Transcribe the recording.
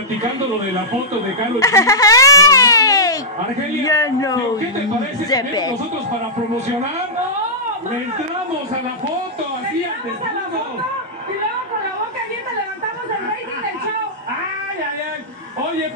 Platicando lo de la foto de Karol G. Hey! Argelia, ¿qué te parece? Zip it. Nosotros para promocionar. No, le entramos a la foto, así al desnudo. Y luego con la boca abierta levantamos el rating del show. Ay, ay, ay. Oye.